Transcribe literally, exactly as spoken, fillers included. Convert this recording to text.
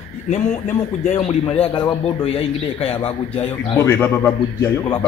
Ne mu kujjayo omulimu, yali ayagala wa boda yayingidde yekka yabagujjayo. Bo be baba bagujjayo.